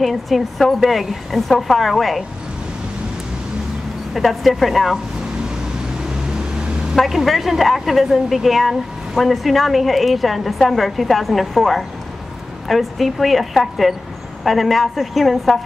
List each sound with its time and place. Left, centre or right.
0.0 s a woman's voice: centre
4.1 s a woman's voice: centre
7.0 s a woman's voice: centre